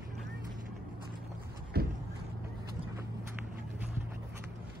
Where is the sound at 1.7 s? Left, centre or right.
Right.